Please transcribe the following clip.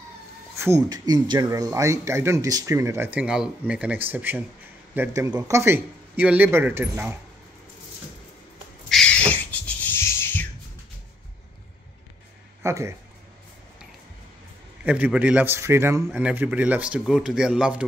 Food in general. I don't discriminate. I think I'll make an exception. Let them go. Coffee, you are liberated now. Okay. Everybody loves freedom and everybody loves to go to their loved